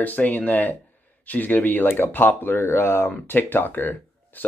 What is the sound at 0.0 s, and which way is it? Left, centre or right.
Speech, left.